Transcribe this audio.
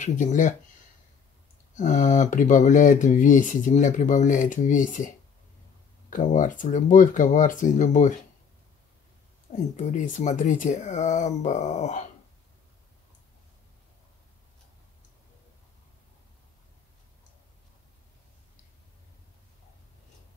Земля прибавляет в весе, земля прибавляет в весе. Коварство, любовь, коварство и любовь. Интурист, смотрите. Абау.